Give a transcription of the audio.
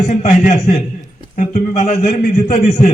पाहिजे असेल तर तुम्ही मला जर मी जिथं दिसेल.